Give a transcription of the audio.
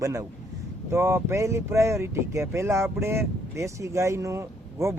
બનાવવું. તો પહેલી પ્રાયોરિટી કે પહેલાં આપણે દેશી ગાયનું ગોબર.